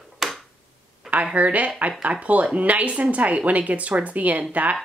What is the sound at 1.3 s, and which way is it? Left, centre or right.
A woman's voice, right.